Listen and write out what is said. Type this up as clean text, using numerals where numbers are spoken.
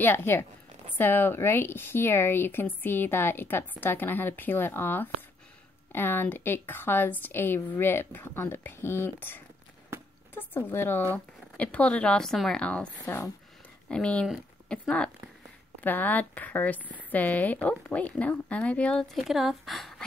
Yeah, here. So right here, you can see that it got stuck and I had to peel it off. And it caused a rip on the paint. Just a little. It pulled it off somewhere else, so I mean, it's not bad per se. Oh, wait, no, I might be able to take it off.